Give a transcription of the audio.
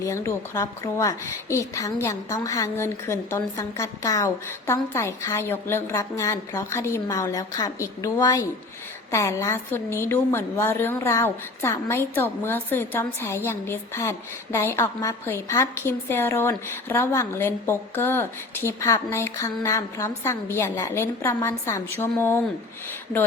ลี้ยงดูครอบครัว อีกทั้งยังต้องหาเงินคืนต้นสังกัดเก่า ต้องจ่ายค่ายกเลิกรับงานเพราะคดีเมาแล้วขับอีกด้วย แต่ล่าสุดนี้ดูเหมือนว่าเรื่องราวจะไม่จบเมื่อสื่อจอมแฉอย่างดิสแพทได้ออกมาเผยภาพคิมเซโรน ระหว่างเล่นโป๊กเกอร์ ที่ผับในคังนามพร้อมสั่งเบียร์และเล่นประมาณ 3 ชั่วโมง โดย